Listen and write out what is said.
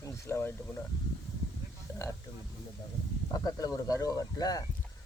திங்ஸ்லாம் வாங்கிட்டு போனால் சாப்பிட்டு பார்க்குறேன். பக்கத்தில் ஒரு கருவக்காட்டில்.